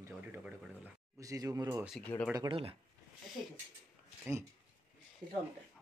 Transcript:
ଜରି ଡବାଟା କୁଆଡ଼େ ଗଲା? ସେ ଯେଉଁ ମୋର ସେ ଘିଅ ଡବାଟା କୁଆଡ଼େ ଗଲା? କାଇଁ?